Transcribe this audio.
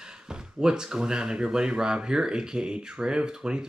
What's going on, everybody? Rob here, aka Trev23.